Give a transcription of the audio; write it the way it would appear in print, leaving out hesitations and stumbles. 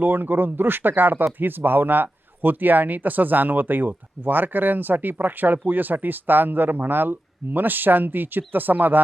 लोण करून दृष्ट काढतात हीच भावना होती आणि तसं जाणवतही होतं. वारकऱ्यांसाठी प्रक्षाळ पूजेसाठी स्थान जर म्हणाल, मनशांती, चित्तसमाधान.